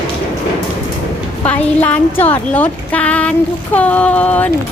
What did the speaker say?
ไปลานจอดรถกันทุกคน